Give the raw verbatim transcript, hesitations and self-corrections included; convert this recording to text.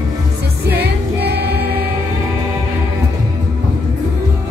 Se siente.